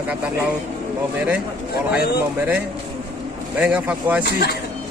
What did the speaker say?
Angkatan Laut Maumere, Polair Maumere, mengevakuasi.